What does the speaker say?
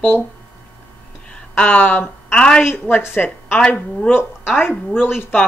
Like I said, I really thought